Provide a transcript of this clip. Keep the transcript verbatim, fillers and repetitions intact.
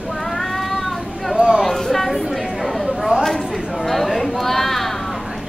Wow, Whoa, look, everybody's got prizes already. Oh, wow.